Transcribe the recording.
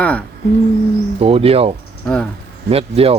ตัวเดียว เออ เม็ดเดียว